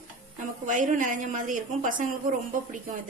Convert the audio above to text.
நமக்கு வயிறும் நிறைஞ்ச மாதிரி இருக்கும். பசங்களுக்கும் ரொம்ப பிடிக்கும் இது.